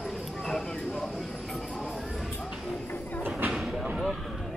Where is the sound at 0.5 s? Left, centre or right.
Centre.